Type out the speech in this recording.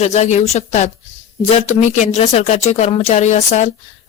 रजा घेऊ शकतात. जर तुम्ही केंद्र सरकारचे कर्मचारी असाल.